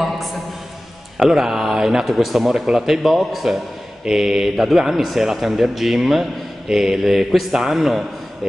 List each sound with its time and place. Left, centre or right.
1.2 s a man's voice: centre